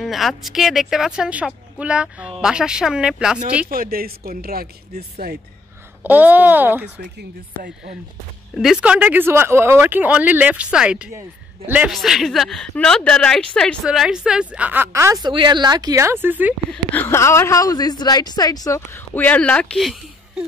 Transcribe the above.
আজকে দেখতে পাচ্ছেন সবগুলা বাসার সামনে plastic. Not for this contract, this side. Oh. This contract is working this side only. This contract is working only left side. Yes. Left side, not the right side. So right side, us, we are lucky, huh, Sisi? Our house is right side, so we are lucky.